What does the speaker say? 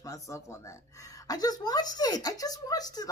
Myself on that. I just watched it.